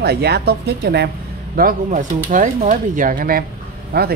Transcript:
Là giá tốt nhất cho anh em. Đó cũng là xu thế mới bây giờ anh em. Đó thì.